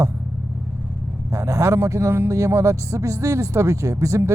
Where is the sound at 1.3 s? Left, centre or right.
Right.